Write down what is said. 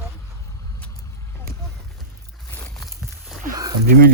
En 2000.